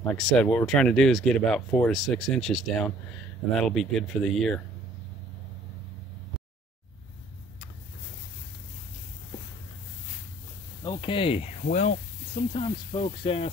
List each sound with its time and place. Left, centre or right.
0.0 s speech: centre
10.8 s speech: centre